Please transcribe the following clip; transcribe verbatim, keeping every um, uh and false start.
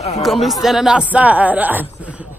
Gonna be standing outside.